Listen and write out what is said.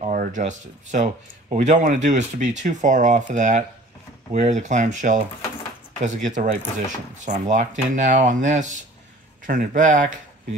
Are adjusted. So what we don't want to do is to be too far off of that where the clamshell doesn't get the right position. So I'm locked in now on this, turn it back.